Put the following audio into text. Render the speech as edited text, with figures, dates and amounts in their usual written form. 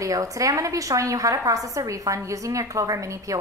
Video. Today I'm going to be showing you how to process a refund using your Clover MiniPOS.